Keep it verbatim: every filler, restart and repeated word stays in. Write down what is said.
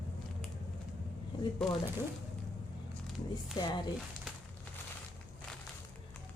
ఇది బార్డరు, ఇది శారీ.